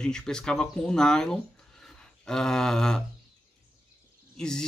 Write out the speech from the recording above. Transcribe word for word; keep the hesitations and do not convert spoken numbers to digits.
Gente pescava com o nylon. Uh,